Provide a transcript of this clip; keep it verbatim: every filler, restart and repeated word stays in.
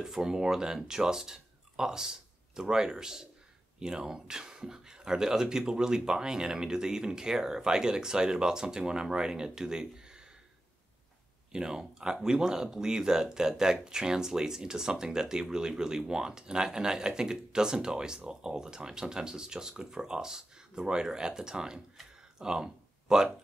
For more than just us, the writers? You know, are the other people really buying it? I mean, do they even care? If I get excited about something when I'm writing it, do they, you know, I, we wanna believe that, that that translates into something that they really, really want. And I, and I, I think it doesn't always all the time. Sometimes it's just good for us, the writer, at the time. Um, but